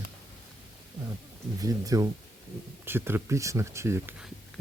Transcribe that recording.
Відділ чи тропічних, чи яких.